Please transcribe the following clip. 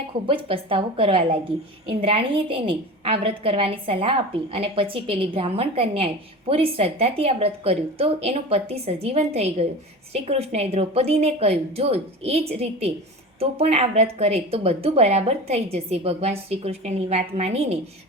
ખૂબ જ પસ્તાવો કરવા લાગી. ઇન્દ્રાણીએ તેને આ વ્રત કરવાની સલાહ આપી અને પછી પેલી બ્રાહ્મણ કન્યાએ પૂરી શ્રદ્ધાથી આ વ્રત કર્યું તો એનો પતિ સજીવન થઈ ગયો. શ્રી કૃષ્ણએ દ્રૌપદીને કહ્યું, જો એ જ રીતે તું પણ આ વ્રત કરે તો બધું બરાબર થઈ જશે. ભગવાન શ્રી કૃષ્ણની વાત માનીને.